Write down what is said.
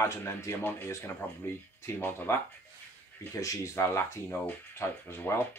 Imagine then Diamonte is going to probably team onto that because she's the Latino type as well.